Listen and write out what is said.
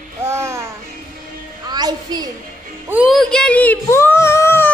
I feel. وقلبو.